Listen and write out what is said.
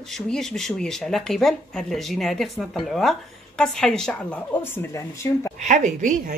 شويش بشويش على قبل هاد العجينة هذه خصنا نطلعوها قصحه ان شاء الله. وبسم الله نمشيو حبايبي.